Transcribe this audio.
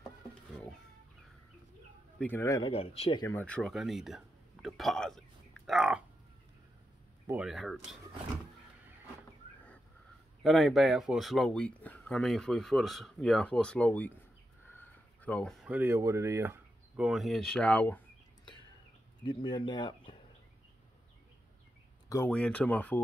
So, speaking of that, I got a check in my truck I need to deposit. Ah, boy, that hurts. That ain't bad for a slow week. I mean, for a slow week. So it is what it is. Go in here and shower. Get me a nap. Go into my full.